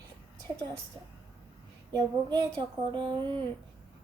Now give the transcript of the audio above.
찾아왔어. 여보게, 저 걸음.